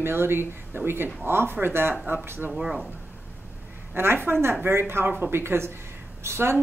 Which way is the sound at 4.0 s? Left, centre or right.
Right.